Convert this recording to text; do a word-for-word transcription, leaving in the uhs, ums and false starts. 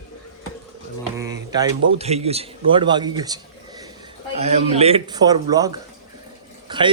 અને ટાઈમ બહુ થઈ ગયો છે, દોઢ વાગી ગયો છે. I am late for vlog. ખાઈ.